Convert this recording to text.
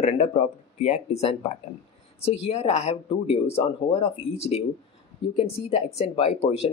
Renderprop React design pattern. So here I have two divs. On hover of each div, you can see the X and Y position.